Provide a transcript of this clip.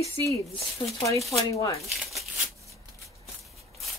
Seeds from 2021.